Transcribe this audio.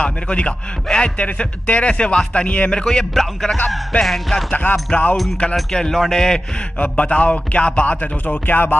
मेरे को दिखा। ए, तेरे से वास्ता नहीं है मेरे को। ये ब्राउन कलर का बहन का चका, ब्राउन कलर के लौंडे। बताओ क्या बात है दोस्तों, क्या बात।